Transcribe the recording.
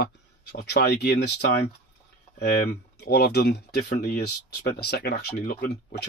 So I'll try again this time. All I've done differently is spent a second actually looking, which